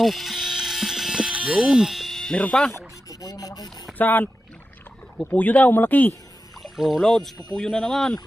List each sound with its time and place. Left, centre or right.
0.0 s music: centre
1.3 s a sound: centre
1.6 s speech: centre
2.4 s speech: centre
3.1 s rub: left
3.9 s speech: left
5.3 s speech: left
6.6 s rowboat: centre
7.0 s speech: centre